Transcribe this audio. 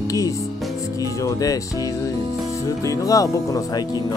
きいスキー場でシーズンするというのが僕の最近の。